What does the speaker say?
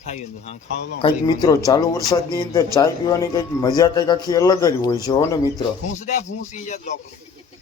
કંઈક મિત્રો, ચાલુ વરસાદની અંદર ચાય પીવાની કંઈક મજા કંઈક આખી અલગ જ હોય છે, હો ને મિત્રો. ફૂંસ દે ફૂંસ.